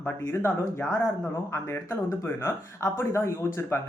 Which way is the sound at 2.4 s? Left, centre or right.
Left.